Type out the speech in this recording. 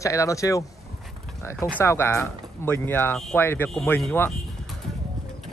Chạy ra nó trêu. Đấy, không sao cả, mình quay việc của mình đúng không ạ?